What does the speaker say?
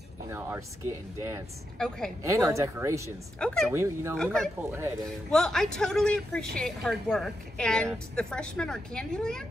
You know, our skit and dance. Okay. And our decorations. Okay. So we, you know, we might pull ahead. I mean, well, I totally appreciate hard work, and the freshmen are Candyland.